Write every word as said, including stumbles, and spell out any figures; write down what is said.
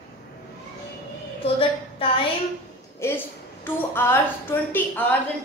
So the time is two hours, twenty hours and